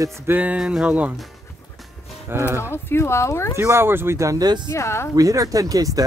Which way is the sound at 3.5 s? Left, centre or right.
Right.